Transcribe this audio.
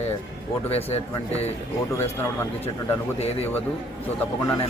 Vote వేస్తున్నప్పుడు మనకి ఇచ్చేటువంటి అనుభూతి ఏది ఇవ్వదు. సో తప్పకుండా నేను.